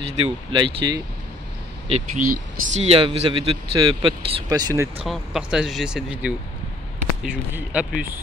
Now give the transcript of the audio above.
Vidéo, likez. Et puis si vous avez d'autres potes qui sont passionnés de train, partagez cette vidéo. Et je vous dis à plus.